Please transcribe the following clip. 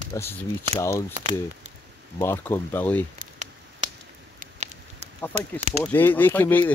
This is a wee challenge to Marco and Billy. I think it's possible. They can make the